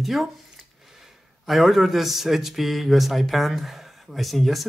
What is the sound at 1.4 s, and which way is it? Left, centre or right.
Speech, centre.